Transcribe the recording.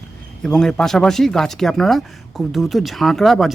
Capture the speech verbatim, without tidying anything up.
এবং এর পাশাপাশি গাছকে আপনারা খুব দ্রুত ঝাঁকড়া বা।